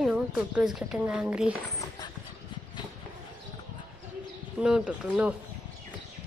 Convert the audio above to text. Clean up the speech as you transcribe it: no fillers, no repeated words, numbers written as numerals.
No, Toto is getting angry. No, Toto, no.